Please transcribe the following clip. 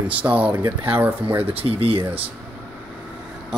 Installed and get power from where the TV is.